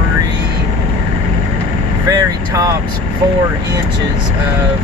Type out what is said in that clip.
3, very tops 4 inches of